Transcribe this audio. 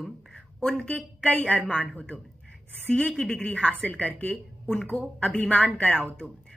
उनके कई अरमान हो तुम। सीए की डिग्री हासिल करके उनको अभिमान कराओ तुम।